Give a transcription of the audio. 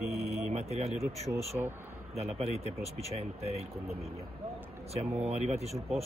Di materiale roccioso dalla parete prospiciente il condominio. Siamo arrivati sul posto.